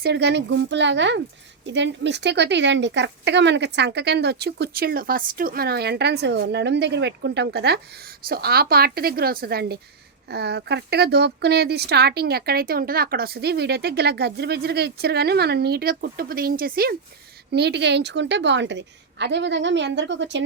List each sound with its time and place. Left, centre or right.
0.0 s a woman's voice: right